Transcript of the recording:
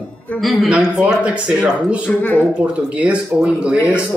Não importa que seja russo, ou português, ou inglês,